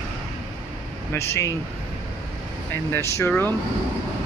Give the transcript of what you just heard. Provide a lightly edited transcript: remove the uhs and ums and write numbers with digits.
Machine in the showroom.